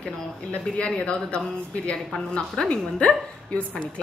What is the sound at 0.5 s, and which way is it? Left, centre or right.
Speech, left.